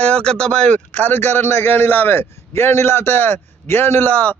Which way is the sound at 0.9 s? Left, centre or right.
Left.